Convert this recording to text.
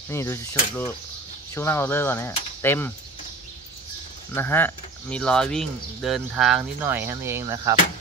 นี่ดู ช่วงล่าง roller ก่อนนะฮะเต็ม นะฮะ มีรอยวิ่งเดินทางนิดหน่อยนั่นเองนะครับ